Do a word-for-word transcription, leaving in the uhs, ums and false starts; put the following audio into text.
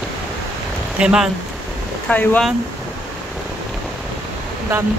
대만, 타이완, 남.